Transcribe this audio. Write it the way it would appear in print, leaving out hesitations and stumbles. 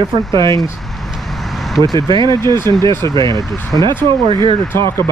Different things with advantages and disadvantages. And that's what we're here to talk about.